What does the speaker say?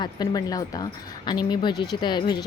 भात पण बनला होता आणि मी भजीच्या.